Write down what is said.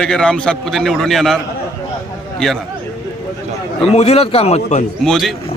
राम सातपुते निवडून येणार येणार. मोदीलाच का मत पण? मोदी.